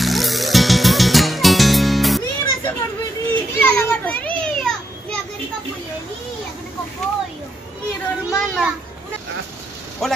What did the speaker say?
Mira esa barbería. Mira la barbería. Mira qué rica pollería, qué rico pollo. Mira, hermana. Hola.